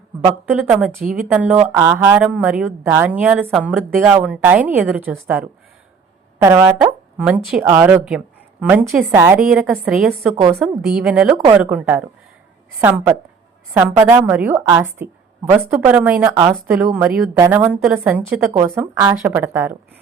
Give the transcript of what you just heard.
భక్తులు తమ జీవితంలో ఆహారం మరియు ధాన్యాలు సమృద్ధిగా ఉంటాయని ఎదురుచూస్తారు. తర్వాత మంచి ఆరోగ్యం, మంచి శారీరక శ్రేయస్సు కోసం దీవెనలు కోరుకుంటారు. సంపత్, సంపద మరియు ఆస్తి, వస్తుపరమైన ఆస్తులు మరియు ధనవంతుల సంచిత కోసం ఆశపడతారు.